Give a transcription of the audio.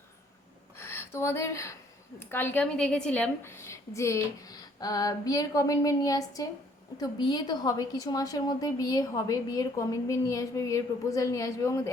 তোমাদের কালকে আমি দেখেছিলাম যে বিয়ের কমিটমেন্ট নিয়ে আসছে। তো বিয়ে তো হবে, কিছু মাসের মধ্যে বিয়ে হবে, বিয়ের কমিটমেন্ট নিয়ে আসবে, বিয়ের প্রপোজাল নিয়ে আসবে এবং।